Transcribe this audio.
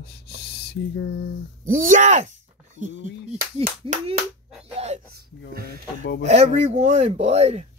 Seeger. Yes! Luis. Yes! Go right to Boba Everyone, bud.